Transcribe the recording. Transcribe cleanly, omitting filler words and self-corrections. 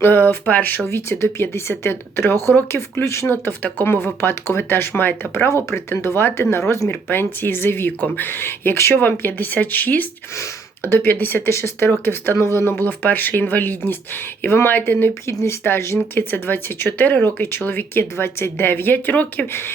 вперше у віці до 53 років включно, то в такому випадку ви теж маєте право претендувати на розмір пенсії за віком. Якщо вам 56, до 56 років встановлено було вперше інвалідність, і ви маєте необхідний стаж, жінки – це 24 роки, чоловіки – 29 років.